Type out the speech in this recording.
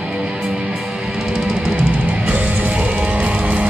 (no speech)